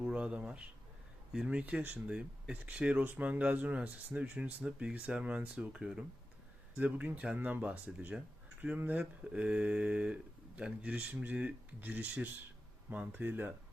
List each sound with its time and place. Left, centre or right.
0.0 s a sound: centre
1.5 s speech: centre
6.7 s speech: right